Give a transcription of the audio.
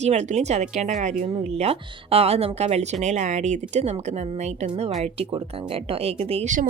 വെളുത്തുള്ളിയും ചതയ്ക്കേണ്ട കാര്യമൊന്നുമില്ല. അത് നമുക്ക് ആ വെളിച്ചെണ്ണയിൽ ആഡ് ചെയ്തിട്ട് നമുക്ക് നന്നായിട്ടൊന്ന് വഴറ്റി കൊടുക്കാം കേട്ടോ. ഏകദേശം.